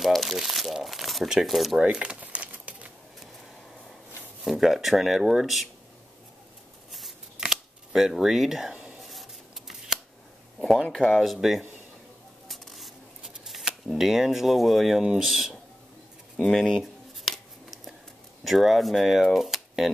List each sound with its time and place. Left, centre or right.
0.0 s crumpling: centre
0.4 s speech: centre
2.0 s crumpling: right
4.5 s speech: centre
7.9 s a sound: centre
10.9 s speech: centre
12.4 s a sound: centre
18.4 s speech: centre